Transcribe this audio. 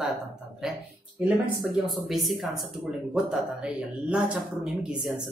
ಅಂತಂದ್ರೆ, ಎಲಿಮೆಂಟ್ಸ್ ಬಗ್ಗೆ ಒಂದು ಸ್ವಲ್ಪ ಬೇಸಿಕ್ ಕಾನ್ಸೆಪ್ಟ್ಗಳು ನಿಮ್ಗೆ ಗೊತ್ತಾತಂದ್ರೆ ಎಲ್ಲ ಚಾಪ್ಟರ್ ನಿಮ್ಗೆ ಈಸಿ ಅನ್ಸುತ್ತೆ.